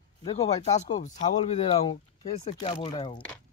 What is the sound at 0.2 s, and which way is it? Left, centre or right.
Speech, centre.